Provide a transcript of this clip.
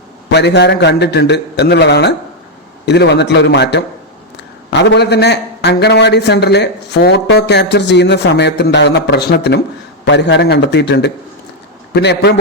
പരിഹാരം കണ്ടിട്ടുണ്ട് എന്നുള്ളതാണ് ഇതിൽ വന്നിട്ടുള്ള ഒരു മാറ്റം. അതുപോലെ തന്നെ അങ്കണവാടി സെന്ററിലെ ഫോട്ടോ ക്യാപ്ചർ ചെയ്യുന്ന സമയത്തുണ്ടാകുന്ന പ്രശ്നത്തിനും പരിഹാരം കണ്ടെത്തിയിട്ടുണ്ട്. പിന്നെ എപ്പോഴും.